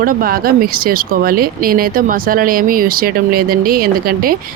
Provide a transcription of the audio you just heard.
కూడా బాగా మిక్స్ చేసుకోవాలి. నేనైతే మసాలాలు ఏమీ యూస్ చేయడం లేదండి, ఎందుకంటే.